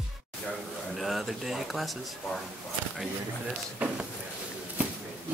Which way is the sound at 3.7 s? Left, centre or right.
Right.